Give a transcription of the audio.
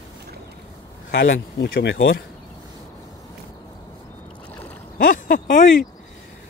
Jalan mucho mejor. ¡Ay!